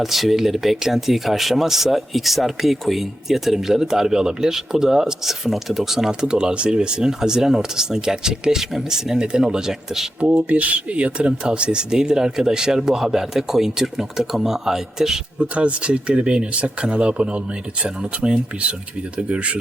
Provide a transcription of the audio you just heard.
Artışı verileri beklentiyi karşılamazsa XRP coin yatırımcıları darbe alabilir. Bu da 0.96 dolar zirvesinin Haziran ortasında gerçekleşmemesine neden olacaktır. Bu bir yatırım tavsiyesi değildir arkadaşlar. Bu haber de cointürk.com'a aittir. Bu tarz içerikleri beğeniyorsak kanala abone olmayı lütfen unutmayın. Bir sonraki videoda görüşürüz.